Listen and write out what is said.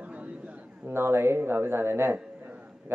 No le gabe zane ne.